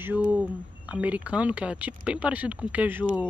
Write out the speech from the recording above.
Americano, que é tipo bem parecido com queijo.